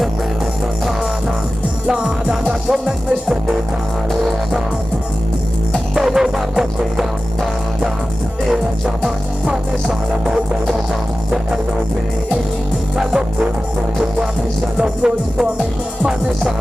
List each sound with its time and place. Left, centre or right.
1.9 s music: centre
5.9 s music: centre
9.5 s music: centre
12.9 s music: centre
14.8 s music: centre